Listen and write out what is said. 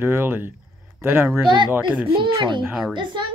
Early. They don't really like it if you try and hurry.